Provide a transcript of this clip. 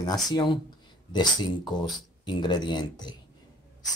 Combinación de 5 ingredientes.